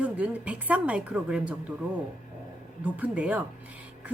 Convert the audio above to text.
평균 103 마이크로그램 정도로 높은데요.